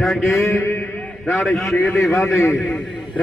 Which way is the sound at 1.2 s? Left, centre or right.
Centre.